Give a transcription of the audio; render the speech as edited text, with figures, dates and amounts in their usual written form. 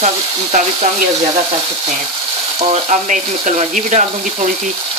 मुताबिक कम या ज़्यादा कर सकते हैं। और अब मैं इसमें कलौंजी भी डाल दूँगी थोड़ी सी।